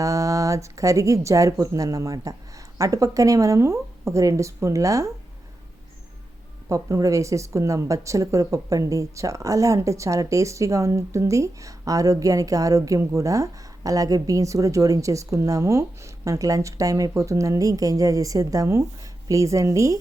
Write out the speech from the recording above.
కరిగి జారిపోతుంది అన్నమాట. అటుపక్కనే మనము ఒక 2 స్పూన్ల పప్పును కూడా వేసేసుకుందాం. బచ్చల కూర పప్పు అండి, చాలా అంటే చాలా టేస్టీగా ఉంటుంది, ఆరోగ్యానికి ఆరోగ్యం కూడా. అలాగే బీన్స్ కూడా జోడించేసుకుందాము. మనకు లంచ్ టైం అయిపోతుందండి, ఇంకా ఎంజాయ్ చేసేద్దాము ప్లీజ్ అండి.